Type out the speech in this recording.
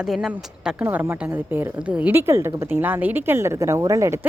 அது என்ன டக்குன்னு வரமாட்டாங்குது பேர், இது இடிக்கல் இருக்குது பார்த்தீங்களா, அந்த இடிக்கல்ல இருக்கிற உரல் எடுத்து.